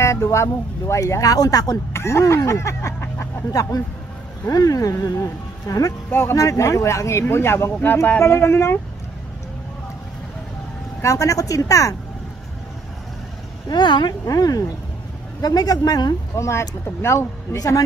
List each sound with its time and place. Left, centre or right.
0.0 s speech: left
2.0 s speech: left
4.5 s speech: left
6.0 s speech: left
6.3 s speech: left
7.8 s speech: left
8.2 s speech: left
11.0 s speech: left
13.7 s speech: left
14.2 s speech: left
16.3 s speech: left
17.6 s speech: left